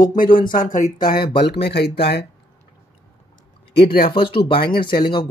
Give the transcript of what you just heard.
थोक में जो इंसान खरीदता है, बल्क में खरीदता है। It refers to buying and selling of।